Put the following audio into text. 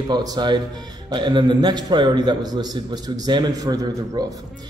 Outside. And then the next priority that was listed was to examine further the roof.